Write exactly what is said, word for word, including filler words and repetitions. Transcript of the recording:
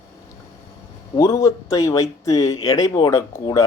உருவத்தை வைத்து எடை போடக்கூடாது.